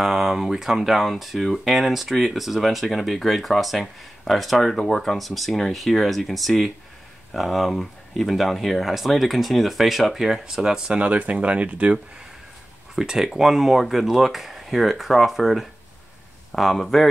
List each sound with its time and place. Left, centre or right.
0.0 s speech: centre
11.0 s speech: right
12.9 s speech: centre